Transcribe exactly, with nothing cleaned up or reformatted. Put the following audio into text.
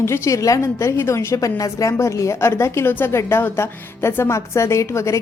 म्हणजे चिरल्यानंतर ही दोनशे पन्नास ग्रॅम भरली आहे. अर्धा किलोचा गड्डा होता, त्याचा मागचा देठ वगैरे.